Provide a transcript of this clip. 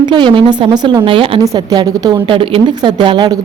ఇంట్లో ఏమైనా సమస్యలు ఉన్నాయా అని సత్య అడుగుతూ ఉంటాడు. ఎందుకు సత్య అలా అడుగుతూ?